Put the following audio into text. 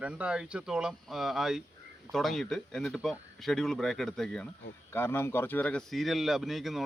രണ്ടാഴ്ചത്തോളം ആയി തുടങ്ങിയിട്ട്, എന്നിട്ടിപ്പോൾ ഷെഡ്യൂൾ ബ്രേക്ക് എടുത്തേക്കാണ്. കാരണം കുറച്ച് പേരൊക്കെ സീരിയലിൽ അഭിനയിക്കുന്ന.